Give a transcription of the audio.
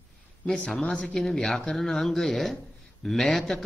මේ සමාස කියන ව්‍යාකරණ අංගය මෑතක.